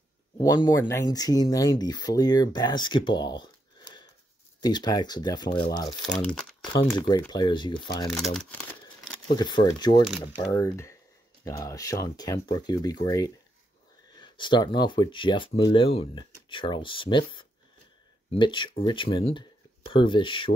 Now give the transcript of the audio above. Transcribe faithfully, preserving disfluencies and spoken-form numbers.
One more nineteen ninety Fleer basketball. These packs are definitely a lot of fun. Tons of great players you can find in them. Looking for a Jordan, a Bird, uh, Shawn Kemp rookie would be great. Starting off with Jeff Malone, Charles Smith, Mitch Richmond, Purvis Short.